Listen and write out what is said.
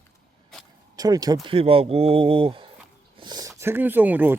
철 결핍하고 세균성으로.